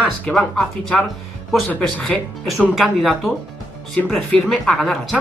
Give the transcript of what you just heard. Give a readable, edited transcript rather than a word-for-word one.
Más que van a fichar, pues el PSG es un candidato siempre firme a ganar la Champions.